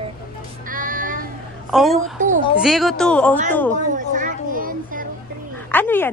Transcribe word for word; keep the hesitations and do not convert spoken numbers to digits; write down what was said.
Ah, Oh, zero two. zero two, oh two. Sa akin, zero three. Ano yan?